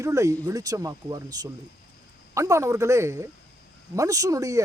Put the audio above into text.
இருளை வெளிச்சமாக்குவார்னு சொல்லி. அன்பானவர்களே, மனுஷனுடைய